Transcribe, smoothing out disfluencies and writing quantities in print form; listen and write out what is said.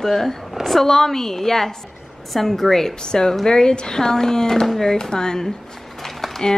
The salami, yes. Some grapes, so very Italian, very fun.